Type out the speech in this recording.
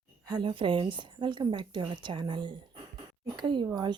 Hello friends, welcome back to our channel. ఇక ఇవాళ.